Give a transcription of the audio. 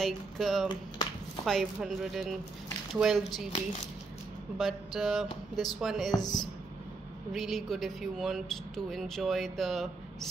Like 512 GB, but this one is really good if you want to enjoy the.